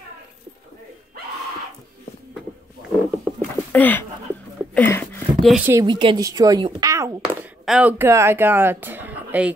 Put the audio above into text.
They say we can destroy you. Ow! Oh god, I got a.